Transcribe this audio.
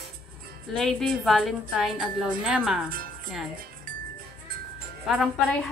Lady Valentine Aglaonema. Yan. Parang pareha.